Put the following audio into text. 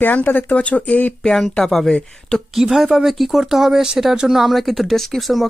প্যান্টটা দেখতে পাচ্ছ, এই প্যান্টটা পাবে। তো কিভাবে পাবে, কি করতে হবে সেটার জন্য আমরা কিন্তু ডেসক্রিপশন বক্সে।